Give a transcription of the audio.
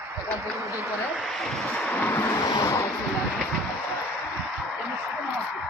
Pag-abot mo din pare.